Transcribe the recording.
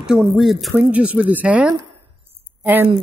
Doing weird twinges with his hand. And